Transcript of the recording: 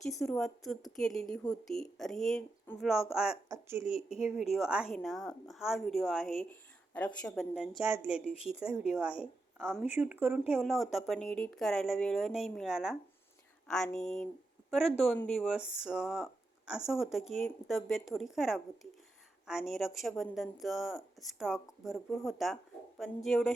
ची सुरुवात केलेली होती. तर हे व्लॉग ॲक्च्युली हे व्हिडिओ आहे ना, हा व्हिडिओ आहे रक्षाबंधनच्या आदल्या दिवशीचा व्हिडिओ आहे. मी शूट करून ठेवला होता, पण एडिट करायला वेळ नाही मिळाला. आणि परत 2 दिवस असं होतं की तब्येत थोडी खराब होती आणि रक्षाबंधनचं स्टॉक भरपूर होता, पण जेवढं.